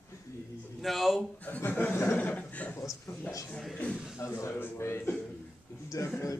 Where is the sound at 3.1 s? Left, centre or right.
Left.